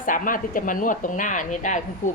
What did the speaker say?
สามารถที่จะมานวดตรงหน้านี้ได้คุณครู